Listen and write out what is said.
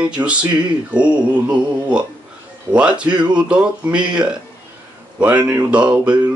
You see, oh no, what you don't mean when you don't believe.